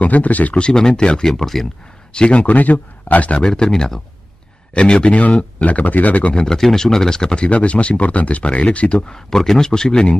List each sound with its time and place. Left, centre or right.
0.0 s speech: left
0.6 s speech: centre
1.3 s speech: centre
2.1 s speech: left
2.5 s speech: left
3.4 s speech: centre
4.7 s speech: left
6.3 s speech: centre
7.4 s speech: left
9.0 s speech: centre